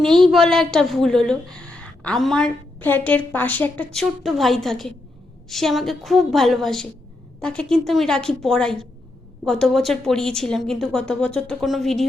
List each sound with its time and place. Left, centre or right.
0.0 s a woman's voice: centre